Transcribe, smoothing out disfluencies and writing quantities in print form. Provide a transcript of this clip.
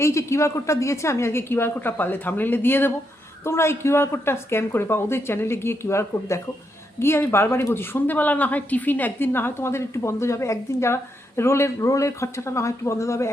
এই যে কিউআর কোডটা দিয়েছে, আমি আজকে কিউআর কোডটা পারলে থাম্বনেলে দিয়ে দেবো। তোমরা এই কিউআর কোডটা স্ক্যান করে বা ওদের চ্যানেলে গিয়ে কিউআর কোড দেখো। গিয়ে আমি বারবারই বলছি, সন্ধেবেলা না হয় টিফিন একদিন না হয় তোমাদের একটু বন্ধ যাবে, একদিন যারা রোলের খরচাটা না হয় একটু বন্ধ যাবে।